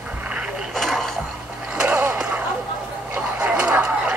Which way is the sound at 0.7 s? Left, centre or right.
Centre.